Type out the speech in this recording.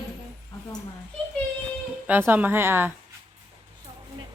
เอาส้มมา ไปเอาซ่อมมาให้อา